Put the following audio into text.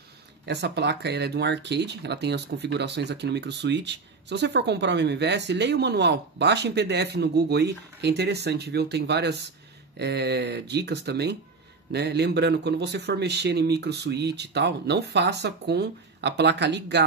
Essa placa ela é de um arcade, ela tem as configurações aqui no MicroSwitch. Se você for comprar um MVS, leia o manual, baixe em PDF no Google aí, que é interessante, viu? Tem várias dicas também, né? Lembrando, quando você for mexer em MicroSwitch e tal, não faça com a placa ligada.